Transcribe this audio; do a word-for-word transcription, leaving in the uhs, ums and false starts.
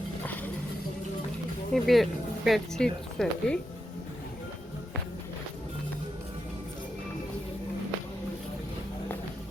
ఇవి బెడ్షీట్స్ అవి.